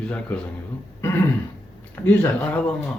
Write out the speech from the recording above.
Güzel kazanıyordum. Güzel arabamı.